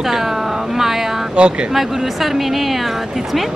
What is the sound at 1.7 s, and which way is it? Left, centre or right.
Speech, centre.